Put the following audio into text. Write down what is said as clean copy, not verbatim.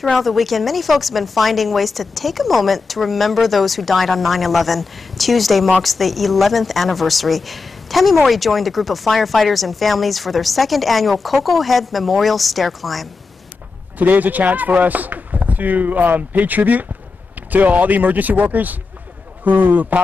Throughout the weekend, many folks have been finding ways to take a moment to remember those who died on 9/11. Tuesday marks the 11th anniversary. Tammy Mori joined a group of firefighters and families for their second annual Koko Head Memorial Stairclimb. Today is a chance for us to pay tribute to all the emergency workers who